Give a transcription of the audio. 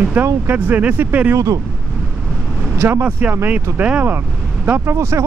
Então, quer dizer, nesse período de amaciamento dela, dá para você